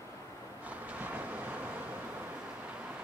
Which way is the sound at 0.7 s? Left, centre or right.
Centre.